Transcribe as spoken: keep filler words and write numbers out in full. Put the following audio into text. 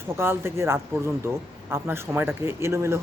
সকাল থেকে রাত পর্যন্ত আপনার সময়টাকে এলোমেলো।